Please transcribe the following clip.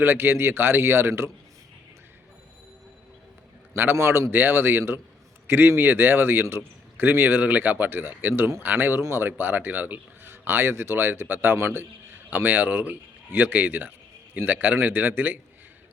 விளக்கேந்திய காரிகையார் என்றும், நடமாடும் தேவதை என்றும், கிரீமிய தேவதை என்றும், கிரீமிய வீரர்களை காப்பாற்றினார் என்றும் அனைவரும் அவரை பாராட்டினார்கள். 1910ஆம் ஆண்டு அம்மையார் அவர்கள் இயற்கை எழுதினார். இந்த கருணை தினத்திலே.